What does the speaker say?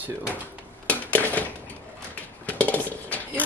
Too. If